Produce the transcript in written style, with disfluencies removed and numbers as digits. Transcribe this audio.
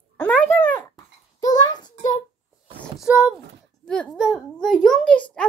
And I gonna the last the so the youngest.